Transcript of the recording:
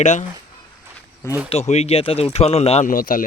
અમુક તો હોઈ ગયા હતા તો ઉઠવાનું નામ નહોતા લે.